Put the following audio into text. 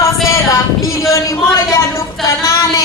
Fedha bilioni 1.8.